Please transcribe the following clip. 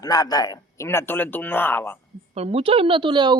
ના થાય, એમના તોલે તું ન આવા. પણ હું ચો એમના તોલે આવું?